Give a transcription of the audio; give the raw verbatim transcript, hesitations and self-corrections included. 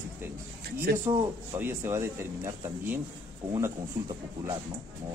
Y eso todavía se va a determinar también con una consulta popular, ¿no? No.